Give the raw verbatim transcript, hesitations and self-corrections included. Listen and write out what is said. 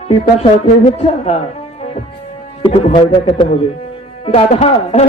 পিঁপড়া সহ খেয়ে ফেলছ? হ্যাঁ। একটু ভয় দেখাতে হবে দাদা।